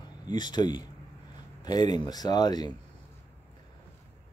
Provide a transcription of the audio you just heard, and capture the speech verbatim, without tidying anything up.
Used to you. Pet him, massage him.